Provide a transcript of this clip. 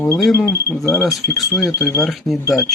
Хвилину зараз фіксує той верхній датчик.